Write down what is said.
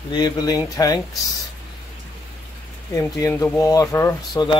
Labeling tanks, emptying the water so that